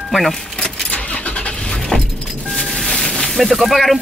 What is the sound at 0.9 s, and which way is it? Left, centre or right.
Vehicle, left.